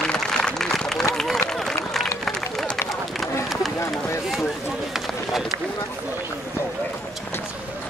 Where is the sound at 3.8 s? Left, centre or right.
Left.